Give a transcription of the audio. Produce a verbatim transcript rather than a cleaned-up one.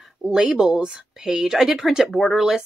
labels page. I did print it borderless.